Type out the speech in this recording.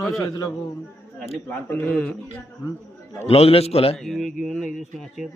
చేతులకు. గ్లౌజులు వేసుకోలే. ఇవి ఉన్నాయి చూసిన చేతులు.